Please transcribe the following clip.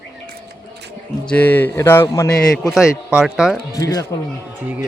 যে এটা মানে কোথায় পার্কটা? ঝিগড়া কলোনি।